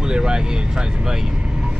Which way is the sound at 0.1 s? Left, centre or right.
Centre.